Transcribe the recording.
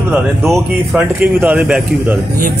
बता दें, दो की फ्रंट के भी बता दें, बैक की भी बता दें। ये।